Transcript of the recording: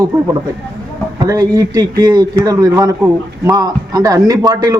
ఉపయోగపడతాయి. అదే ఈ క్రీడల నిర్వహణకు మా అంటే అన్ని పార్టీలు.